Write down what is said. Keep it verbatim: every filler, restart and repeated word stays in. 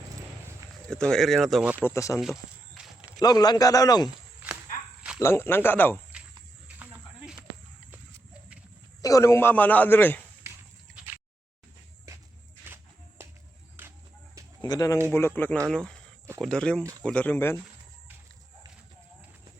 Itong area na to, mga prutasan to. Long, langka daw, long. Lang, nangka daw. Ingon ni mong mama na adre. Ang ganda ng bulaklak na ano. Aquarium, aquarium ba yan?